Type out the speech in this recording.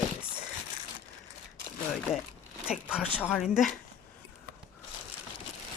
Böyle tek parça halinde.